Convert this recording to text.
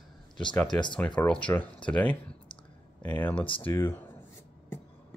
Just got the S24 Ultra today, and let's do